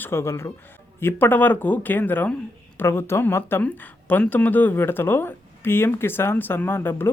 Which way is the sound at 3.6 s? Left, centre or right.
Left.